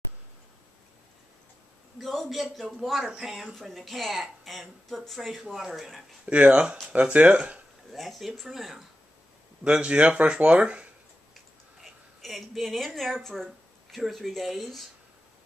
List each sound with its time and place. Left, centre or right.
2.0 s speech: centre
6.2 s speech: right
7.9 s speech: centre
9.7 s speech: right
11.8 s speech: centre